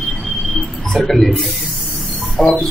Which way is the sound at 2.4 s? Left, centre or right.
Left.